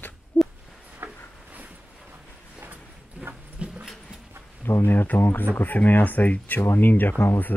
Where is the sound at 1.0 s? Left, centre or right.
Right.